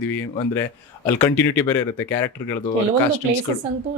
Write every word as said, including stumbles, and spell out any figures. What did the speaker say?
ಅಂದ್ರೆ ಅಲ್ಲಿ ಕಂಟಿನ್ಯೂಟಿ ಬೇರೆ ಇರುತ್ತೆ ಕ್ಯಾರೆಕ್ಟರ್ಗಳದ್ದು. ಕಾಸ್ಟ್ಯೂಮ್ಸ್ಗಳು. ಕೆಲವೊಂದು ಪ್ಲೇಸಸ್ ಅಂತೂ.